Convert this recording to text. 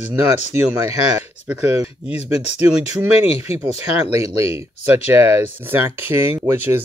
Does not steal my hat. It's because he's been stealing too many people's hat lately, such as Zach King, which is